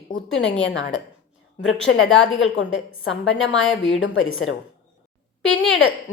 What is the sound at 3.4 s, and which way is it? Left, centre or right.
Speech, left.